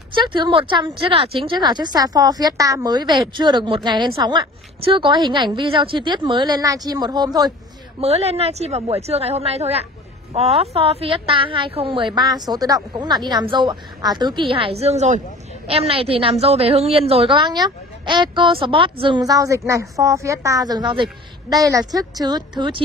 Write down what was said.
Chiếc thứ 100 chiếc là chính chiếc là chiếc xe Ford Fiesta mới về chưa được một ngày lên sóng ạ. Chưa có hình ảnh video chi tiết, mới lên livestream một hôm thôi. Mới lên livestream vào buổi trưa ngày hôm nay thôi ạ. Có Ford Fiesta 2013 số tự động, cũng là đi làm dâu Tứ Kỳ Hải Dương rồi. Em này thì làm dâu về Hưng Yên rồi các bác nhé. Eco Sport dừng giao dịch này, Ford Fiesta dừng giao dịch. Đây là chiếc thứ